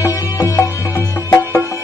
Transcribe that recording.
(no speech)